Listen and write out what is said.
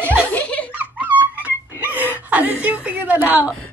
How did you figure that out?